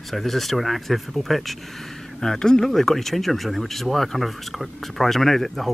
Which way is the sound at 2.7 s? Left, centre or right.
Centre.